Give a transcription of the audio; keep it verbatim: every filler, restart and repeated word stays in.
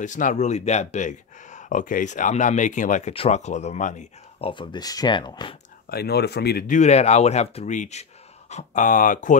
It's not really that big. Okay, so I'm not making like a truckload of money off of this channel. In order for me to do that, I would have to reach uh, quarter.